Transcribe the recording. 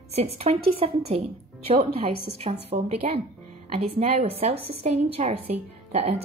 Since 2017, Chawton House has transformed again and is now a self-sustaining charity that earns